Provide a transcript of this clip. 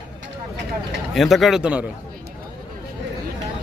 ఎంత కడుగుతున్నారు?